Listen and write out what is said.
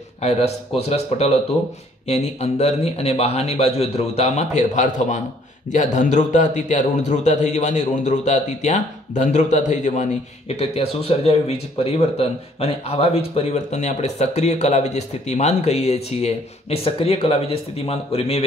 આ કોષરસ પટલ હતું, એની અંદરની અને બહારની બાજુએ ધ્રુવતામાં ફેરફાર થવાનો. જ્યાં ધન ધ્રુવતા હતી ત્યાં ઋણ ધ્રુવતા થઈ જવાની, ઋણ ધ્રુવતા હતી ત્યાં ધન ધ્રુવતા થઈ જવાની. એટલે ત્યાં શું સર્જાયું? વીજ પરિવર્તન. અને આવા વીજ પરિવર્તનને આપણે સક્રિય કલા વીજ સ્થિતિમાન કહીએ છીએ. એ સક્રિય કલા વીજ સ્થિતિમાન ઉર્મિ.